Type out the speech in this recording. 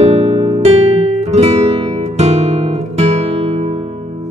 (no speech)